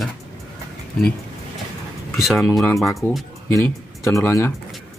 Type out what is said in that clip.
Ini bisa menggunakan paku, ini cantolannya.